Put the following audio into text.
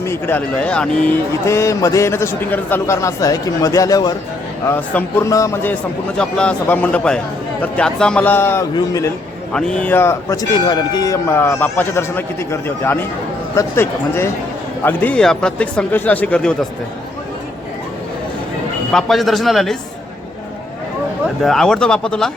मी इकडे आलेलो आहे आणि इथे मध्ये येण्याचं शूटिंग करायचं चालू कारण असं आहे की मध्ये आल्यावर संपूर्ण म्हणजे संपूर्ण जो आपला सभामंडप आहे तर त्याचा मला व्ह्यू मिळेल आणि प्रचिती येईल कारण की बाप्पाच्या दर्शनाला किती गर्दी होते आणि प्रत्येक म्हणजे अगदी प्रत्येक संकष्टीला अशी गर्दी होत असते. बाप्पाच्या दर्शनाला आलीस? आवडतो बाप्पा तुला?